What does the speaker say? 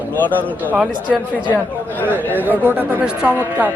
Holstein Friesian. গরুটা তো বেশ চমৎকার।